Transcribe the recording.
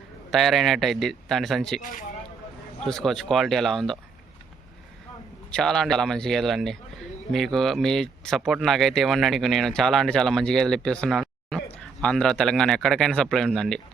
తయారైనట్టు అయింది దాని సంచి. చూసుకోవచ్చు క్వాలిటీ ఎలా ఉందో. చాలా అంటే చాలా మంచి గేదెలు అండి. మీకు మీ సపోర్ట్ నాకైతే ఏమన్నా, నీకు నేను చాలా అంటే చాలా మంచి గేదెలు ఇప్పిస్తున్నాను. ఆంధ్ర, తెలంగాణ ఎక్కడికైనా సప్లై ఉందండి.